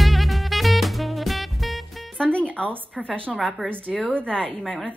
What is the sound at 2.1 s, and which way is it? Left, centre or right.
Music, left.